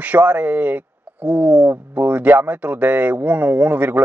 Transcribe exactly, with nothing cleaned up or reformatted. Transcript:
Ușoare cu diametru de unu, unu.